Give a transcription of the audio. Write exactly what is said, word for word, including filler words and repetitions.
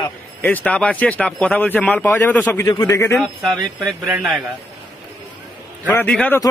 এই স্টাফ আছে, স্টাফ কথা বলছে, মাল পাওয়া যাবে তো সবকিছু একটু দেখে দিন। सब एक पर एक ब्रांड आएगा। থোড়া দিখা তো।